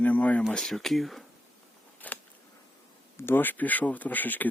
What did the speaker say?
Немає маслюків. Дощ пішов трошечки.